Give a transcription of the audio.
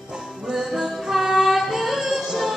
With a package.